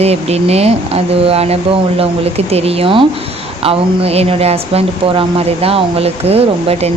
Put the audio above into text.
எப்படின்னு அது அனுபவம் உள்ளவங்களுக்கு தெரியும். அவங்க என்னுடைய ஹஸ்பண்ட் போகிற மாதிரி தான் அவங்களுக்கு ரொம்ப.